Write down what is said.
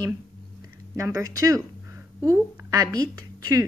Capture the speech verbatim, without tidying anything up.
Number two. Où habites-tu?